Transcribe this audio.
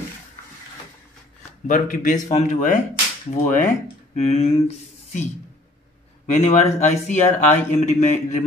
Verb की base form जो है वो है see. Whenever I see her I am.